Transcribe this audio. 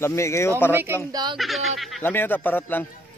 Lami kayo, parat lang. Dagat. Lami ta parat lang.